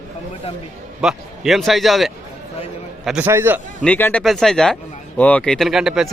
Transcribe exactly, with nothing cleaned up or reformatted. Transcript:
బా, ఏం సైజు అవే? పెద్ద సైజు. నీకంటే పెద్ద సైజా? ఓకే, ఇతనికంటే పెద్ద.